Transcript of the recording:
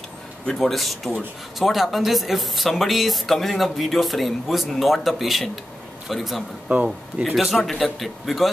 with what is stored. So what happens is, if somebody is coming in a video frame who is not the patient, for example, it does not detect it because